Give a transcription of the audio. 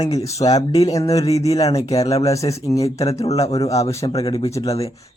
Swap deal എന്നൊരു രീതിയിലാണ് Kerala Blasters ഇത്തരത്തിലുള്ള ഒരു ആവശ്യം പ്രകടിപ്പിച്ചിട്ടുള്ളത്.